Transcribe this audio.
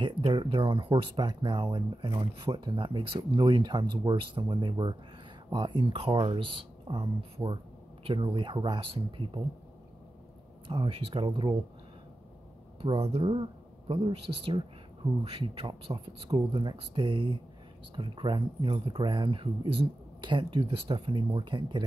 They're on horseback now and on foot, and that makes it a million times worse than when they were in cars for generally harassing people. She's got a little brother, sister, who she drops off at school the next day. She's got a grand, you know, the gran who can't do this stuff anymore, can't get